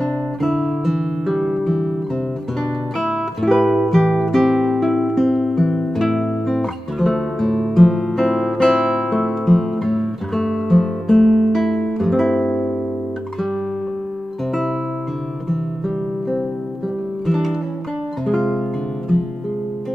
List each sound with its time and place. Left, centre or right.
0.4 s guitar: centre
3.4 s music: centre
6.2 s guitar: centre
9.2 s music: centre
10.3 s guitar: centre
12.4 s music: left
17.3 s music: centre